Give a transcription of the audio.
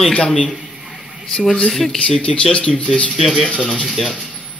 Est armé. C'est what the fuck. C'est quelque chose qui me fait super rire, ça, dans GTA.